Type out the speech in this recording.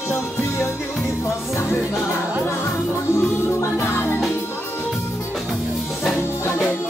Anio ny famonjena.